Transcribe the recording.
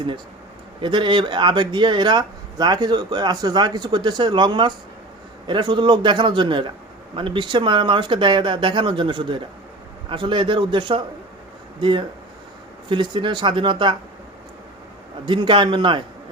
এদের এই আবেগ দিয়ে এরা যা কিছু আজকে যা কিছু করতেছে লং মার্চ, এরা শুধু লোক দেখানোর জন্য, এরা মানে বিশ্বের মানুষকে দেখানোর জন্য শুধু এরা। আসলে এদের উদ্দেশ্য ফিলিস্তিনের স্বাধীনতা দিন কায়েম নয়।